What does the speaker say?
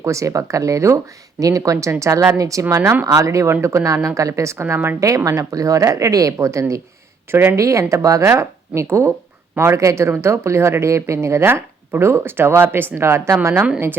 ఎక్కువసేపు అక్కర్లేదు. దీన్ని కొంచెం చల్లారనిచ్చి మనం ఆల్రెడీ వండుకున్న అన్నం కలిపేసుకున్నామంటే మన పులిహోర రెడీ అయిపోతుంది. చూడండి ఎంత బాగా మీకు మామిడికాయ తురుముతో పులిహోర రెడీ అయిపోయింది కదా. ఇప్పుడు స్టవ్ ఆపేసిన తర్వాత మనం నేను